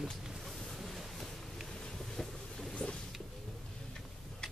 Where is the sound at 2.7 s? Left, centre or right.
Left.